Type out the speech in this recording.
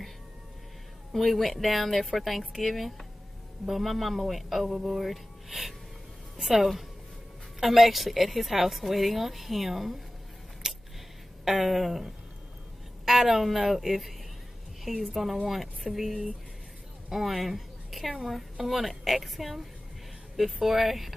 We went down there for Thanksgiving, but my mama went overboard. So I'm actually at his house waiting on him. I don't know if he's gonna want to be on camera. I'm gonna ask him before.